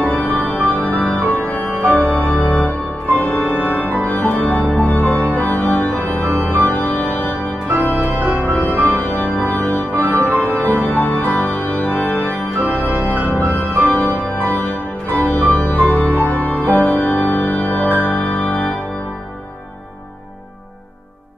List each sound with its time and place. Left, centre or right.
0.0 s music: left
4.1 s organ: left
6.2 s organ: right
6.5 s organ: left
8.3 s music: right
8.8 s organ: left
10.1 s music: left
10.9 s organ: left
13.1 s organ: right
13.8 s music: left